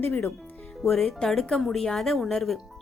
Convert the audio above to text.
விடும். ஒரு தடுக்க முடியாத உணர்வு.